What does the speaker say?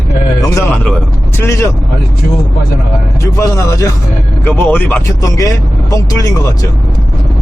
예. 영상은 안 들어가요. 틀리죠? 아주 쭉 빠져나가네. 쭉 빠져나가죠? 예. 그러니까 뭐 어디 막혔던 게 뻥 뚫린 것 같죠?